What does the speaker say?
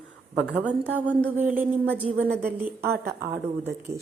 ಭಗವಂತ ಒಂದು ವೇಳೆ ನಿಮ್ಮ ಜೀವನದಲ್ಲಿ ಆಟ ಆಡುವುದಕ್ಕೆ.